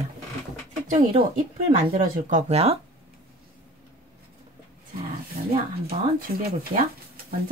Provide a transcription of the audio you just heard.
색종이로 잎을 만들어 줄 거고요. 자, 그러면 한번 준비해 볼게요. 먼저